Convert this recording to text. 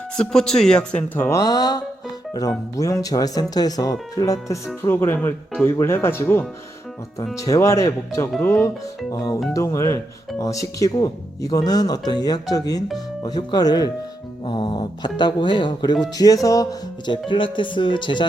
스포츠의학센터와 이런 무용재활센터에서 필라테스 프로그램을 도입을 해가지고 어떤 재활의 목적으로 운동을 시키고 이거는 어떤 의학적인 효과를 봤다고 해요. 그리고 뒤에서 이제 필라테스 제자.